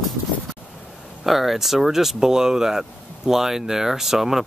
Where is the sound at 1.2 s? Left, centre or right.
Centre.